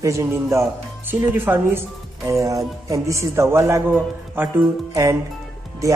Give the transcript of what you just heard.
Present in the Siluriformes, and this is the Wallago attu, and they